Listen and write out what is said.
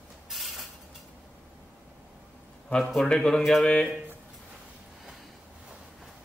हात कोरडे करून घ्यावे.